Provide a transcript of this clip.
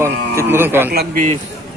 ঠিক মতন কন। 1,20,000।